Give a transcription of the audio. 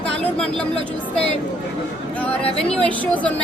తాలూరు మండలంలో చూస్తే revenue issues ఉన్నాయి.